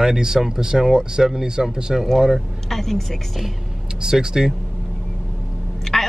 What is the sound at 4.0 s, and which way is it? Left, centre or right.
Speech, centre.